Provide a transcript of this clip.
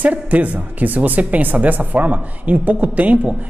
Certeza que se você pensa dessa forma, em pouco tempo